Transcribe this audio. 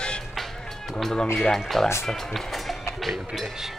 Gondolom, így ránk találtak, hogy jöjjünk ide is.